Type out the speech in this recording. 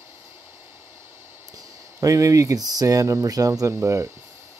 I mean, maybe you could sand them or something, but.